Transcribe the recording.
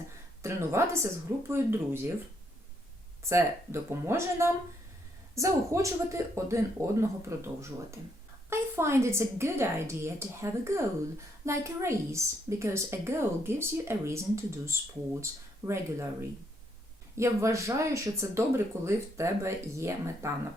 Тренуватися з групою друзів. Це допоможе нам заохочувати один одного продовжувати. I find it's a good idea to have a goal, like a race, because a goal gives you a reason to do sports regularly. Я вважаю, що це добре, коли в тебе є мета.